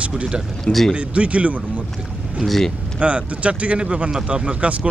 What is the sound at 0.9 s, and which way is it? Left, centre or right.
Speech, right.